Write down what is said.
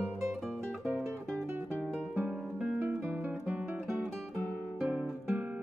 (no speech)